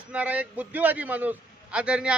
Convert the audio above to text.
असणारा एक बुद्धिवादी माणूस आदरणीय.